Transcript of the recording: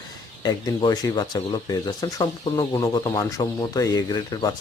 একদিন বয়সী বাচ্চাগুলো পেয়ে যাচ্ছেন। সম্পূর্ণ গুণগত মানসম্মত এ গ্রেডের বাচ্চা।